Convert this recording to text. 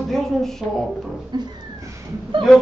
Deus não sopra. Deus